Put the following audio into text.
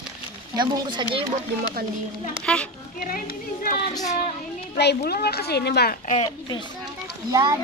Ya bungkus aja ya buat dimakan di rumah. Heh. Lah ibu lu nggak kesini, Bang? Pis. Ya.